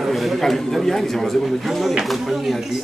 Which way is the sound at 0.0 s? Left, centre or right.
Centre.